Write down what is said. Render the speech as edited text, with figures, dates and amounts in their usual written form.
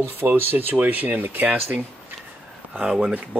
Flow situation in the casting. When the